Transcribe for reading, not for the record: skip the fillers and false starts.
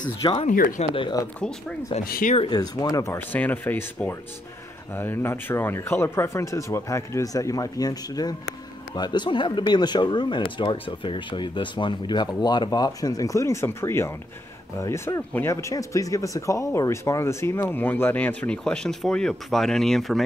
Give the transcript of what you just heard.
This is John here at Hyundai of Coolsprings, and here is one of our Santa Fe Sports. I'm not sure on your color preferences or what packages that you might be interested in, but this one happened to be in the showroom and it's dark, so I figured I'd show you this one. We do have a lot of options, including some pre-owned. Yes, sir. When you have a chance, please give us a call or respond to this email. I'm more than glad to answer any questions for you or provide any information.